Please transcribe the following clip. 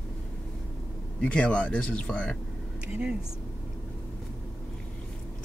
You can't lie, this is fire. It is.